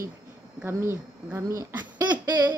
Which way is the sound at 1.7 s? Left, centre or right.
Right.